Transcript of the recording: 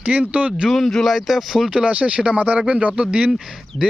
কিন্তু জুন জুলাইতে ফুল চলে আসে, সেটা মাথায় রাখবেন। যত দিন।